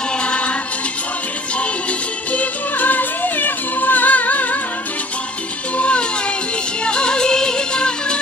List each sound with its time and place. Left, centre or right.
0.2 s music: left
2.3 s music: left
5.8 s music: left